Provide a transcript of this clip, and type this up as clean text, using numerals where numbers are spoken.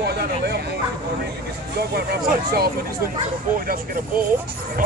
I don't allow ball in my ring because if the dog won't run by himself and he's looking for the ball, he doesn't get a ball.